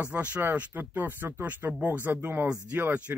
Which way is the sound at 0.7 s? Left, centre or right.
Right.